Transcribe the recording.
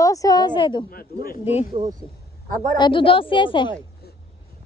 Doce ou azedo? Doce. Agora é do doce esse?